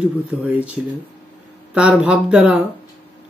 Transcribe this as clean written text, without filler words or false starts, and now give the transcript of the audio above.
আবির্ভূত হয়েছিলেন। তার ভাবধারা।